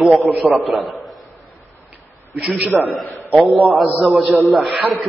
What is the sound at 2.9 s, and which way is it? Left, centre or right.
A man's voice, centre.